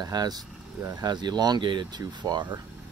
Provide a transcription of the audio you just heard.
Has elongated too far.